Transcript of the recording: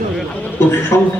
খুব।